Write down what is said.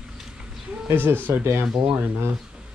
This is so damn boring, man.